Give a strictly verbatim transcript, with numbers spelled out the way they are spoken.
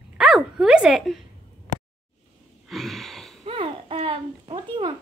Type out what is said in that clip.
Oh, who is it? Oh, um, what do you want?